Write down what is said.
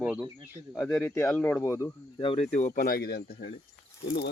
ಅದೇ ರೀತಿ ಅಲ್ಲಿ ನೋಡ್ಬೋದು ಯಾವ ರೀತಿ ಓಪನ್ ಆಗಿದೆ ಅಂತ ಹೇಳಿ. ಇನ್ನು.